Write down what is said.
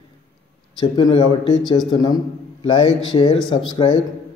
చెప్పిండ్రు కాబట్టి చేస్తున్నాం. Like, share, subscribe.